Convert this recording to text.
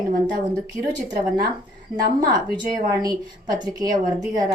ಎನ್ನುವಂಥ ಒಂದು ಕಿರುಚಿತ್ರವನ್ನ ನಮ್ಮ ವಿಜಯವಾಣಿ ಪತ್ರಿಕೆಯ ವರದಿಗಾರ.